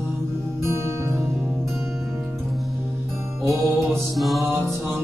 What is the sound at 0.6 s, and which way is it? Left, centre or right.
Music, right.